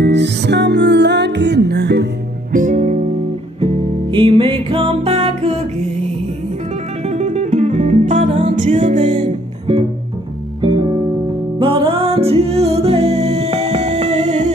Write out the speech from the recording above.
Some lucky night, he may come back again. But until then, but until then.